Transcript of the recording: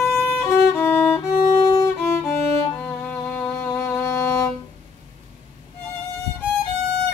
(no speech)